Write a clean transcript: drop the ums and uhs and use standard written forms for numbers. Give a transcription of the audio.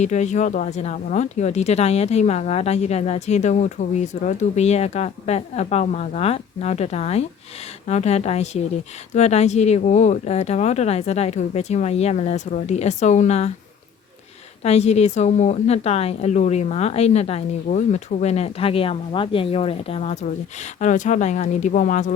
အတွက်ရော့သွားခြင်းတာပေါ့နော်။ဒီတော့ဒီတတိုင်ရဲ့ထိပ်မှာကတိုင်ရှိတိုင်သားချင်းသုံးခုထိုးပြီးဆိုတော့သူဘေးရဲ့အကပတ်အပေါက်မှာကနောက်တတိုင်နောက်ထပ်တိုင်ရှည်တွေသူကတိုင်ရှည်တွေကိုတပေါက်တတိုင်ဇက်တိုက်ထိုးပြီးပဲချင်းမှာရေးရမလဲဆိုတော့ဒီအစုံနာတိုင်ရှည်တွေဆုံးဖို့နှစ်တိုင်အလိုတွေမှာအဲ့နှစ်တိုင်တွေကိုမထိုးဘဲနဲ့ထားခဲ့ရမှာပါ။ပြန်ရောတဲ့အတန်းမှာဆိုလို့ချင်းအဲ့တော့6တိုင်ကနေဒီပေါ်မှာဆို